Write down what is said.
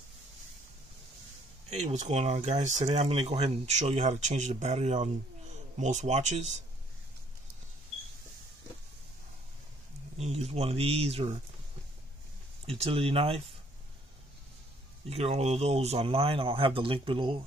Hey, what's going on, guys? Today I'm going to go ahead and show you how to change the battery on most watches. You can use one of these or utility knife. You can order those online. I'll have the link below.